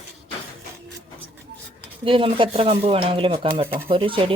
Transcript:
ഇതിൽ നമുക്ക് എത്ര കമ്പ് വേണമെങ്കിലും വെക്കാൻ പറ്റും. ഒരു ചെടി.